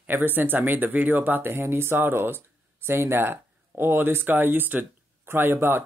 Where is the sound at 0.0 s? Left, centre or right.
Right.